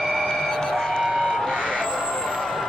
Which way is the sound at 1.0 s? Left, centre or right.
Centre.